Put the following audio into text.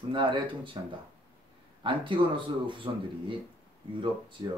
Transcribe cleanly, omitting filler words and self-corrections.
분할해 통치한다. 안티고노스 후손들이 유럽 지역.